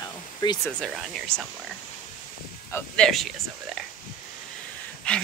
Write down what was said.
Oh, Brisa's around here somewhere. Oh, there she is over there.